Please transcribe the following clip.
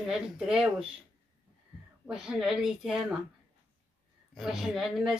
على الدراوش ويحن على اليتامى ويحن على.